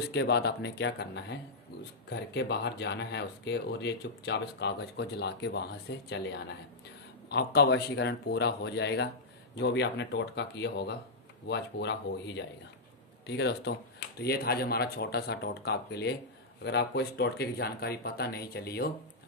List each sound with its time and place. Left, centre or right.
0.1 s speech: left